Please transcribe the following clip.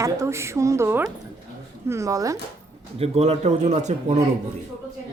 এত সুন্দর। বলেন। এটা গলাটা ওজন আছে 15 ভরি।